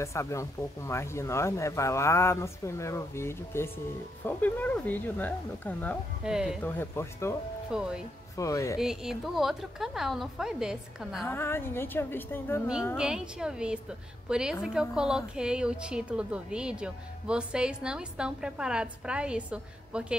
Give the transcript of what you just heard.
Saber um pouco mais de nós, né? Vai lá no primeiro vídeo, que esse foi o primeiro vídeo, né? Do canal. É. Que tu repostou. Foi. Foi. E do outro canal, não foi desse canal. Ah, ninguém tinha visto ainda não. Ninguém tinha visto. Por isso que eu coloquei o título do vídeo, vocês não estão preparados para isso. Porque